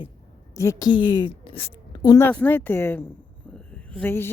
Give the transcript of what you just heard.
Які у нас, знаєте, заїжджають.